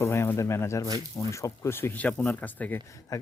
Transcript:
ভাই আমাদের ম্যানেজার ভাই, উনি সব কিছু হিসাব ওনার কাছ থেকে থাকে।